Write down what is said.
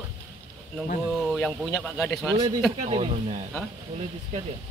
Nunggu yang punya Pak Gades, Mas. Boleh disikat ini? Hah? Boleh disikat ya?